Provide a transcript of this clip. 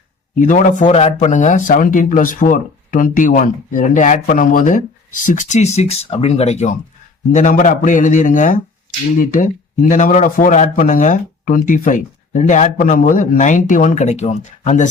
இதோட 4 ஆட் பண்ணுங்க. 17 + 4 21. இது ரெண்டும் ஆட் பண்ணும்போது 66 அப்படின்னு கிடைக்கும். இந்த நம்பரை அப்படியே எழுதிருங்க. எழுதிட்டு இந்த நம்பரோட 4 ஆட் பண்ணுங்க, 25. ரெண்டு ஆட் பண்ணும்போது 91 கிடைக்கும். அந்த.